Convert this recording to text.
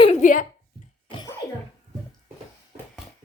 Wie. Idę.